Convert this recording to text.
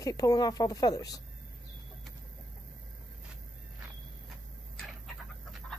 Keep pulling off all the feathers.